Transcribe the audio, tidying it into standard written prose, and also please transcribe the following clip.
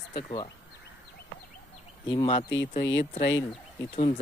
व्हा. ही माती इथं येत राहील इथून.